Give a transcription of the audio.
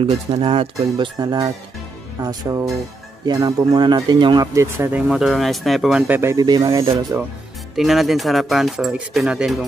Goods na lahat, full boost na lahat. So yan lang po muna natin yung update sa ating motor ng Sniper 15 IBB mga idol. So tingnan natin sa harapan, so explain natin kung